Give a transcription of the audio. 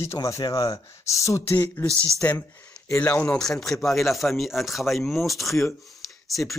On va faire sauter le système. Et là, on est en train de préparer la famille, un travail monstrueux. C'est plus